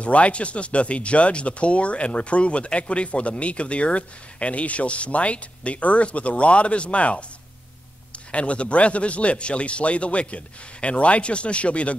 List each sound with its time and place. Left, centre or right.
0.0 s speech: left